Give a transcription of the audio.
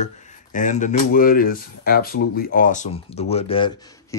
And the new wood is absolutely awesome. The wood that he